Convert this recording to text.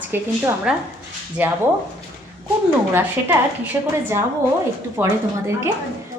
আজকে কিন্তু আমরা যাব কুন্নুর, আর সেটা কিসে করে যাব একটু পরে তোমাদেরকে।